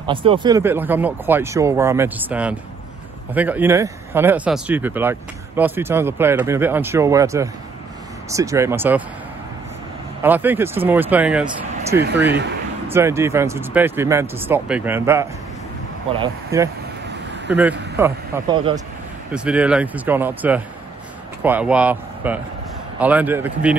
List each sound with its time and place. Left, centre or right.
0.0 s speech: centre
10.2 s speech: centre
19.3 s speech: centre